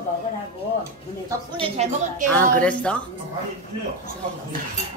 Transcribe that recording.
먹으라고. 덕분에 잘 먹을게요. 아, 그랬어?